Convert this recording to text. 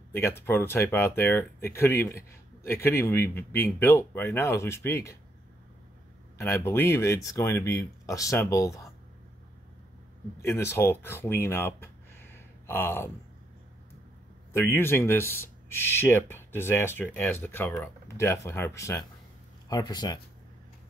They got the prototype out there. It could even be being built right now as we speak. And I believe it's going to be assembled in this whole cleanup. They're using this ship disaster as the cover-up. Definitely, 100%. 100%.